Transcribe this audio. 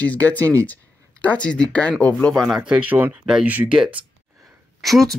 She's getting it. That is the kind of love and affection that you should get. Truth.